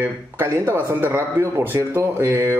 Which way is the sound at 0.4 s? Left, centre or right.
Right.